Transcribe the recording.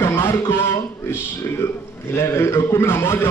Marko 11. 11.